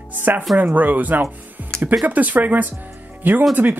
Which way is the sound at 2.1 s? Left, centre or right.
Right.